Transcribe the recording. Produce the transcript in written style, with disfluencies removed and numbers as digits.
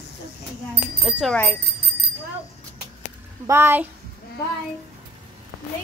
It's okay, guys. It's alright. Well, Bye. Bye.